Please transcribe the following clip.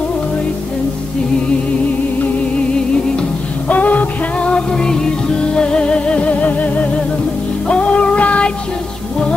Voice and sing, O Calvary's Lamb, O righteous one.